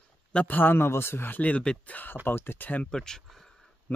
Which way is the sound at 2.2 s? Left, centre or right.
Left.